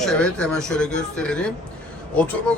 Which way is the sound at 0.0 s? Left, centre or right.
Centre.